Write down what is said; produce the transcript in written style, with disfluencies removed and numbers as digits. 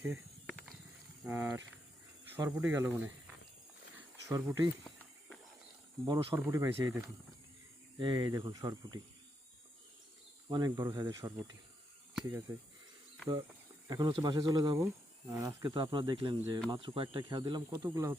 আর সরপুটি গেল মনে, সরপুটি, বড় সরপুটি পাইছি। এই দেখুন, এই দেখুন সরপুটি, অনেক বড় সাইজের সরপুটি। ঠিক আছে, তো এখন হচ্ছে বাসায় চলে যাব। আর আজকে তো আপনারা দেখলেন যে মাত্র কয়েকটা খেয়া দিলাম, কতগুলো।